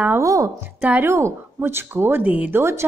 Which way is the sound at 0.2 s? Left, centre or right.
Right.